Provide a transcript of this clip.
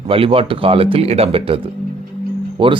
வழிபாட்டு காலத்தில் இடம்பெற்றது. ஒரு